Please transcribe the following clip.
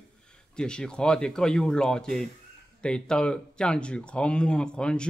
Tiam sis qhov tias koj yug los ces tes taw caj ntswg qhov muag qhov ntswg.